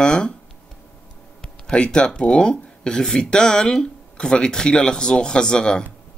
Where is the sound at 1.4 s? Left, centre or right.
Centre.